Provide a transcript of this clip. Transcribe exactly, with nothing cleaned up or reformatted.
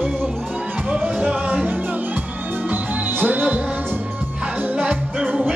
Oh Lord, sing a dance. I like the way.